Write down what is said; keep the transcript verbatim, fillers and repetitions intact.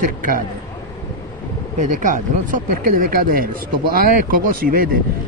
Se cade. Vede, cade, non so perché deve cadere. Sto... Ah, ecco così, vede.